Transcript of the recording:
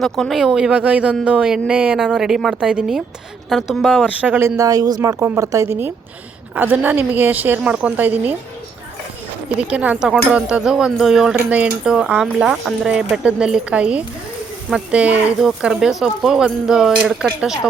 ಇವಾಗ ಇದೊಂದು ಎಣ್ಣೆ ನಾನು ರೆಡಿ ಮಾಡ್ತಾಯಿದ್ದೀನಿ. ನಾನು ತುಂಬ ವರ್ಷಗಳಿಂದ ಯೂಸ್ ಮಾಡ್ಕೊಂಡು ಬರ್ತಾಯಿದ್ದೀನಿ. ಅದನ್ನು ನಿಮಗೆ ಶೇರ್ ಮಾಡ್ಕೊತಾ ಇದ್ದೀನಿ. ಇದಕ್ಕೆ ನಾನು ತೊಗೊಂಡಿರೋವಂಥದ್ದು ಒಂದು 7ರಿಂದ 8 ಆಮ್ಲ, ಅಂದರೆ ಬೆಟ್ಟದ ನೆಲ್ಲಿಕಾಯಿ, ಮತ್ತು ಇದು ಕರಿಬೇವು ಸೊಪ್ಪು ಒಂದು 2 ಕಟ್ಟಷ್ಟು.